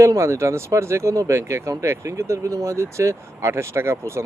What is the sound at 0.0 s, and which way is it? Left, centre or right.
Speech, right.